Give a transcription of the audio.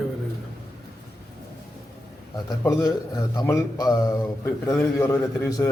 தற்பொழுது தமிழ் பிரதிநிதி ஒருவரை தெரிவு.